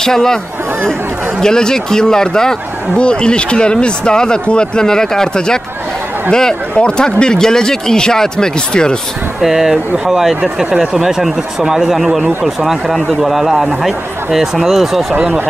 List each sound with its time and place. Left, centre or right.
0.0 s speech: centre
1.4 s speech: centre
6.7 s speech: left
9.4 s speech: centre
10.4 s speech: right; by 15.1 s centre